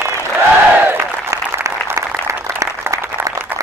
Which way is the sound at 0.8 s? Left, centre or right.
Right.